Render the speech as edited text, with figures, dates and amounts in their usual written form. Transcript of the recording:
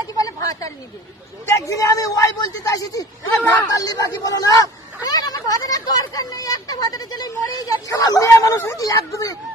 কি বলে ভাতার নিবে। দেখছি আমি ওই বলতে চাইছি, তুমি ভাতার লিবা কি বলো না? আমার ভাতারের দরকার নেই, একটা ভাতারের জন্য মরেই যাচ্ছে। শালা মেয়ে মানুষ কি একদমই।